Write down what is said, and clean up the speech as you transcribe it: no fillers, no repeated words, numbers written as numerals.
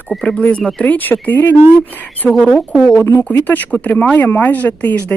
Приблизно 3-4 дні. Цього року одну квіточку тримає майже тиждень.